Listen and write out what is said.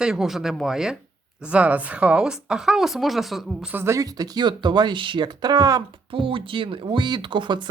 Його вже немає. Зараз хаос, а хаос можна создають такі от товариші, як Трамп, Путін, Уіткоф, оце.